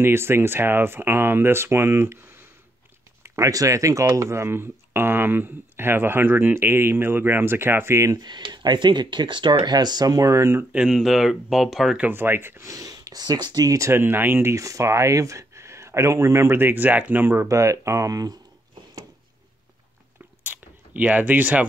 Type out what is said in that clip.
These things have. This one, actually, I think all of them have 180 milligrams of caffeine. I think a Kicstart has somewhere in the ballpark of like 60 to 95. I don't remember the exact number, but yeah, these have